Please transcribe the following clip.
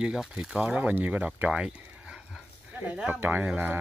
Dưới gốc thì có rất là nhiều cái đọt chọi. Đọt chọi này là.